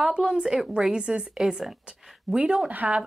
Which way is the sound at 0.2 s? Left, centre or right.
Centre.